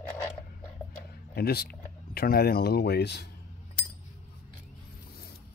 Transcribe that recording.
And just turn that in a little ways.